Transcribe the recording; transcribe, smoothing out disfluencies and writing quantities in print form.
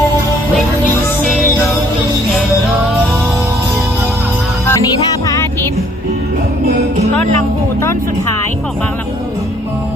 When you say nothing at all. อันนี้ถ้าพระอาทิตย์ ต้นลำพูต้นสุดท้ายของบางลำพู